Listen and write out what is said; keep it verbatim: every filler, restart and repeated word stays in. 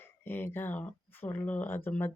ಈಗ ಫುಲ್ಲು ಅದು.